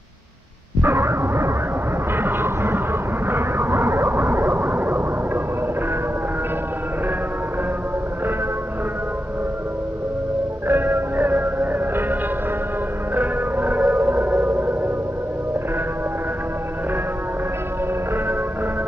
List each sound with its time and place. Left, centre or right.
0.8 s a sound: right
10.7 s music: right
14.0 s civil defense siren: right